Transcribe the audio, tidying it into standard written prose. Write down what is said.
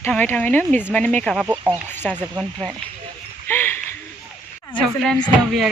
थाङै थाङैनो मिजिमानि मेकआपआबो अफ जाजोबगोन ओमफ्राय। So friends, now we are